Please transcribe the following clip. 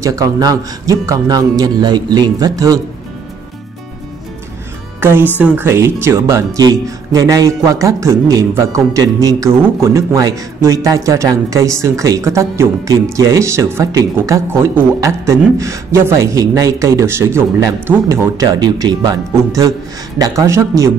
Cho con non, giúp con non nhanh liền vết thương. Cây xương khỉ chữa bệnh gì? Ngày nay, qua các thử nghiệm và công trình nghiên cứu của nước ngoài, người ta cho rằng cây xương khỉ có tác dụng kiềm chế sự phát triển của các khối u ác tính. Do vậy, hiện nay cây được sử dụng làm thuốc để hỗ trợ điều trị bệnh ung thư. Đã có rất nhiều.